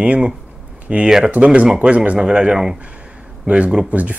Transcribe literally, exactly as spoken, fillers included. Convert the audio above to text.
E era tudo a mesma coisa, mas na verdade eram dois grupos diferentes.